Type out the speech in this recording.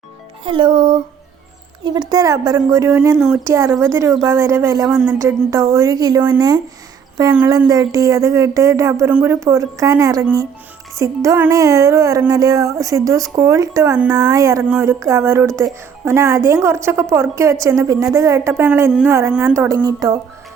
Hello, ഇവിടുത്തെ റബ്ബറും കുരുവിന് 160 രൂപ വരെ വില വന്നിട്ടുണ്ട് ഒരു കിലോന്. അപ്പോൾ ഞങ്ങൾ എന്താ കിട്ടി, അത് കേട്ട് റബ്ബറും കുരു പൊറുക്കാൻ ഇറങ്ങി. സിദ്ധു ആണ് ഏറും ഇറങ്ങൽ. സിദ്ധു സ്കൂളിട്ട് വന്നാൽ ഇറങ്ങും ഒരു കവർ കൊടുത്ത്. ഓൻ ആദ്യം കുറച്ചൊക്കെ പൊറുക്കി വെച്ചിരുന്നു. പിന്നെ അത് കേട്ടപ്പോൾ ഞങ്ങൾ എന്നും ഇറങ്ങാൻ തുടങ്ങിട്ടോ.